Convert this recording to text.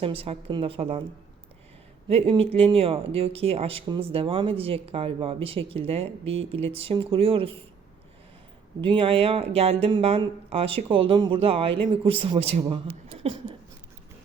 Hakkında falan. Ve ümitleniyor. Diyor ki aşkımız devam edecek galiba. Bir şekilde bir iletişim kuruyoruz. Dünyaya geldim ben, aşık oldum. Burada aile mi kursam acaba?